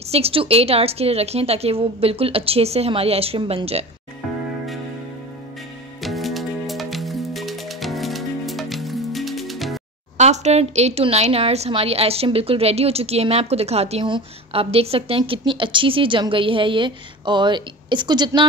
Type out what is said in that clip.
6 to 8 hours के लिए रखें ताकि वो बिल्कुल अच्छे से हमारी आइसक्रीम बन जाए। After 8 to 9 hours हमारी आइसक्रीम बिल्कुल रेडी हो चुकी है। मैं आपको दिखाती हूँ, आप देख सकते हैं कितनी अच्छी सी जम गई है ये। और इसको जितना